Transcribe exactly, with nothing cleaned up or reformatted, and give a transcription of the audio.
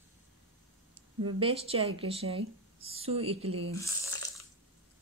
Ve beş çay kaşığı su ekleyin.